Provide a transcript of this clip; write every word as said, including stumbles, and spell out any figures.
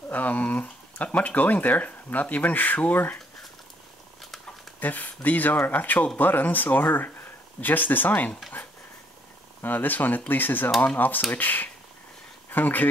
Um, not much going there. I'm not even sure if these are actual buttons or just design. Uh, this one at least is an on-off switch. Okay.